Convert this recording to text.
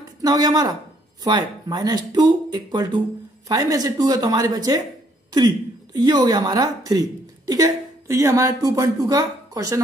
कितना हो गया हमारा 5 minus 2 equal to 5 में से 2 है तो हमारे बचे 3, तो ये हो गया हमारा 3। ठीक है, तो ये हमारा 2.2 का क्वेश्चन।